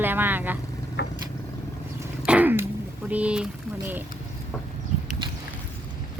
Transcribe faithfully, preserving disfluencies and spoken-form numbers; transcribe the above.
แลมากอะ พอดีมื้อนี้